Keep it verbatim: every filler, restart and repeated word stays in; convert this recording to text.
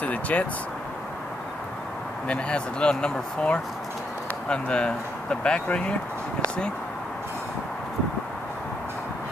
To the Jets. And then it has a little number four on the, the back right here, you can see.